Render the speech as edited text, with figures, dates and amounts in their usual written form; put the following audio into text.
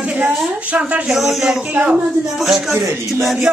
Şantaj eləyiblər ki, yox. Başqa deməli.